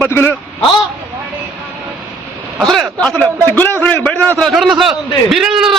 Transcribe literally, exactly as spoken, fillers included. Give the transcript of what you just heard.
బతుకులు. ఆ? అసలు అసలు సిగ్గులేదు అసలు మీకు. బయట అసలు చూడండి, అసలు బిర్యానీ.